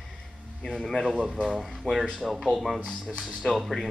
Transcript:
You know, in the middle of winter, still cold months, this is still a pretty